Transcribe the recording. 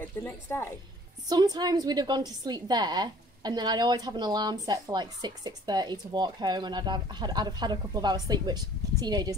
The next day? Sometimes we'd have gone to sleep there, and then I'd always have an alarm set for like 6, 6:30 to walk home, and I'd have had a couple of hours sleep, which teenagers